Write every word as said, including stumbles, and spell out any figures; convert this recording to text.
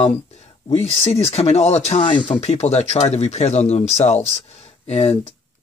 Um, we see these coming all the time from people that try to repair them themselves. And